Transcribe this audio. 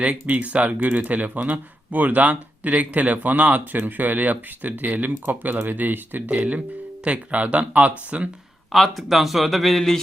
Direkt bilgisayar görüyor telefonu. Buradan direkt telefona atıyorum. Şöyle yapıştır diyelim. Kopyala ve değiştir diyelim. Tekrardan atsın. Attıktan sonra da belirli